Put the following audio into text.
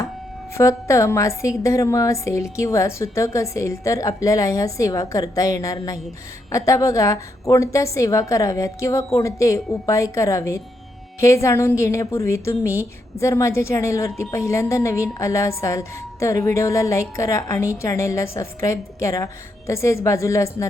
फक्त मासिक धर्म असेल किंवा सुतक असेल तर आपल्याला ह्या सेवा करता येणार नाहीत. आता बघा, कोणत्या सेवा कराव्यात किंवा कोणते उपाय करावेत हे जाणून घेण्यापूर्वी तुम्ही जर माझ्या चॅनेलवरती पहिल्यांदा नवीन आला असाल तर व्हिडिओला लाईक करा आणि चॅनेलला सबस्क्राईब करा, तसेच बाजूला असणार.